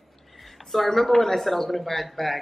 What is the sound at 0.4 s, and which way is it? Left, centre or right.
Speech, centre.